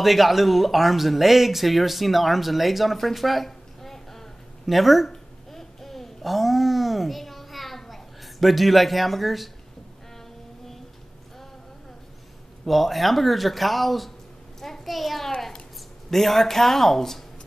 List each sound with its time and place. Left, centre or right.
0.0 s speech: centre
4.6 s speech: centre
5.1 s babbling: centre
12.6 s speech: centre
14.6 s a sound: centre
16.1 s speech: centre